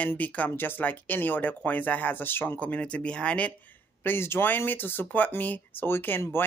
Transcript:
Become just like any other coins that has a strong community behind it. Please join me to support me so we can bring.